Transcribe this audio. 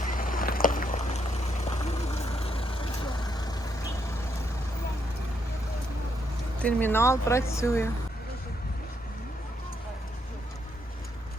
Термінал працює.